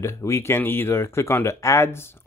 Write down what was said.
We can either click on the ads.